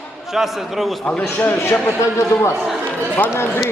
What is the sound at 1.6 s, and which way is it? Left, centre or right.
Speech, left.